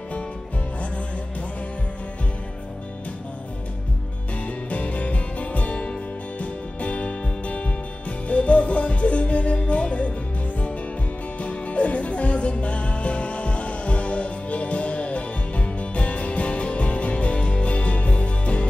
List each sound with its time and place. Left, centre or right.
4.6 s music: left
11.3 s music: left